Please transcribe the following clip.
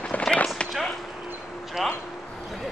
Case, jump, jump.